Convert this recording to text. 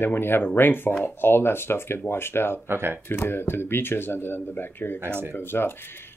Then when you have a rainfall, all that stuff gets washed out to the beaches, and then the bacteria count goes up.